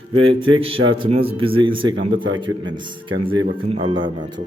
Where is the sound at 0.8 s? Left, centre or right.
Right.